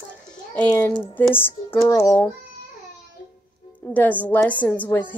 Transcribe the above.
And this girl does lessons with